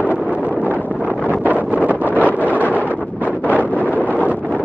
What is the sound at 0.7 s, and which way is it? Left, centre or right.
Wind noise, right.